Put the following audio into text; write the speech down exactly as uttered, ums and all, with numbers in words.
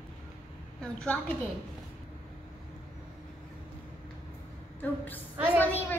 Now drop it in. Oops. This one even.